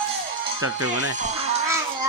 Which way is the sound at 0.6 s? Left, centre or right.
Right.